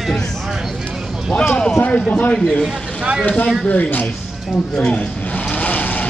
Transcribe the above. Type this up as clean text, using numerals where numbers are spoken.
Watch out the tires behind you. Yeah, Tom's very nice. Tom's very nice man.